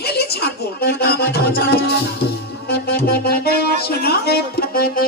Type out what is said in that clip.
ফেলে ছাড়বো, আমার নাম চঞ্চলা না। শোনো।